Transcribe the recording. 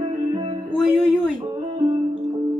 Ой-ой-ой.